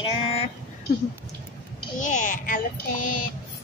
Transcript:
Yeah, elephant.